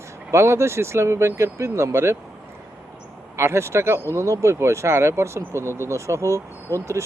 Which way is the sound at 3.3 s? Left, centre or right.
Right.